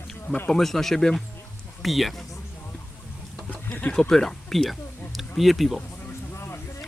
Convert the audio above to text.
Ma pomysł na siebie, pije. Taki kopyra, pije. Pije piwo.